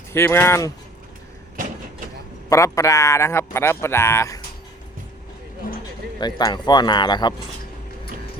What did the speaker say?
ทีมงาน ประปรานะครับประปรา ต่างๆข้อนาแล้วครับ